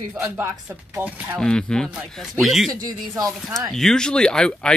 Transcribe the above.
We've unboxed a bulk pallet one like this. We used to do these all the time. Usually I